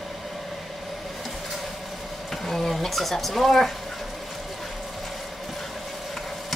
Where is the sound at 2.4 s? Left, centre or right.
Centre.